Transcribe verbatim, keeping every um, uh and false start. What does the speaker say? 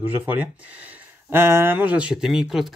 Duże folie. E, można się tymi klockami.